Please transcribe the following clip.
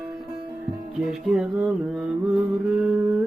Keşke kalan ömrüm.